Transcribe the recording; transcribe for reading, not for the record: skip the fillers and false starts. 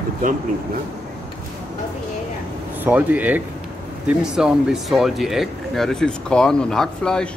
The dumplings, ne? Salty Egg. Dim Sum with Salty Egg. Ja, das ist Korn und Hackfleisch.